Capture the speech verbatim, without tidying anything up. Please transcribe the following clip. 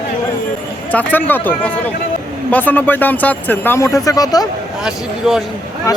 চাচ্ছেন কত? পঁচানব্বই দাম চাচ্ছেন, দাম উঠেছে কত? আশি বিরাশি।